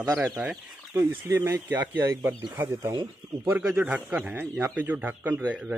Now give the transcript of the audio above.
रहता है, तो इसलिए मैं क्या किया एक बार दिखा देता हूँ। ऊपर का जो ढक्कन है, यहाँ पे जो ढक्कन